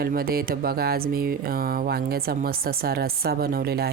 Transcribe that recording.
मध्ये. तर बघा, आज मी वांग्याचा मस्त असा रस्सा बनवलेला आहे.